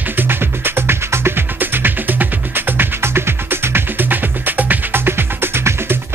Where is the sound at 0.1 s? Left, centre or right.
Right.